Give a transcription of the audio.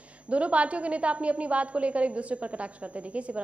दोनों पार्टियों के नेता अपनी अपनी बात को लेकर एक दूसरे पर कटाक्ष करते दिखे। इसी पर।